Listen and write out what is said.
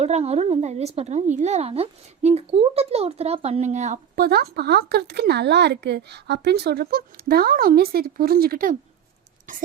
சொல்கிறாங்க. அருண் வந்து அட்வைஸ் பண்ணுறாங்க, இல்லை ராணு, நீங்கள் கூட்டத்தில் ஒருத்தராக பண்ணுங்க, அப்போ தான் பார்க்குறதுக்கு நல்லா இருக்குது அப்படின்னு சொல்கிறப்போ ராணுமே சரி புரிஞ்சுக்கிட்டு.